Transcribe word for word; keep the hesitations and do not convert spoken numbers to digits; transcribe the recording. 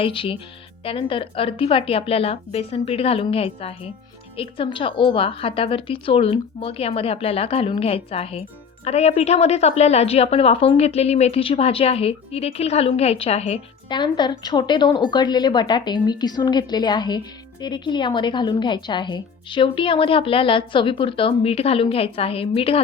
घालायची. त्यानंतर अर्धी वाटी आपल्याला बेसन पीठ घालून घ्यायचं आहे. एक चमचा ओवा हातावरती चोळून मग यामध्ये आपल्याला घालून घ्यायचा आहे. आता या पिठामध्येच आपल्याला जी आपण वाफवून घेतलेली मेथीची भाजी आहे ती देखील घालून घ्यायची आहे. त्यानंतर छोटे दोन उकडलेले बटाटे मी किसून घेतलेले आहे, ते देखील यामध्ये घालून घ्यायचे आहे. शेवटी यामध्ये आपल्याला चवीपुरतं मीठ घालून घ्यायचं आहे. मीठ घाल.